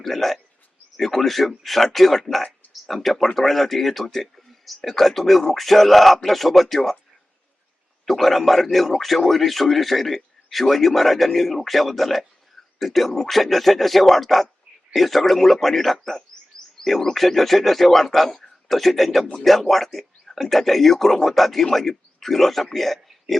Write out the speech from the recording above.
आहे. 1960ची घटना आहे. आमच्या परतवाड्याला ते येत होते. का तुम्ही वृक्षाला आपल्या सोबत ठेवा. तुकाराम महाराजनी वृक्ष वैरी सोयरी सैरे, शिवाजी महाराजांनी वृक्षाबद्दल आहे. तर ते वृक्ष जसे जसे वाढतात, हे सगळे मुलं पाणी टाकतात. हे वृक्ष जसे जसे वाढतात तसे त्यांच्या बुद्ध्यांक वाढते आणि त्याच्या एकरूप होतात. ही माझी फिलॉसॉफी आहे. हे.